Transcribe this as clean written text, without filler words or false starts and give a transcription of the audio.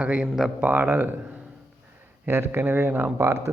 ஆக இந்த பாடல் ஏற்கனவே நாம் பார்த்து.